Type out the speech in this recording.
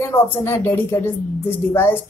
Second option है dedicated this device.